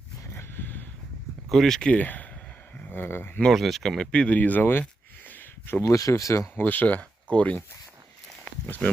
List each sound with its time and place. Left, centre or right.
0.3 s a sound: left
1.5 s speech: centre
1.9 s speech: left
3.5 s speech: centre; by 4.9 s left
5.3 s a sound: left
5.9 s speech: left
6.6 s speech: left
8.6 s speech: left